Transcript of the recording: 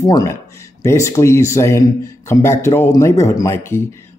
Informant. Basically, he's saying, come back to the old neighborhood, Mikey.